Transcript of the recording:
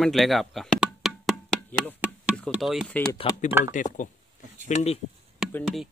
Minute लगेगा आपका। ये लो, इसको बताओ, इससे ये थापी बोलते हैं इसको। अच्छा। पिंडी पिंडी।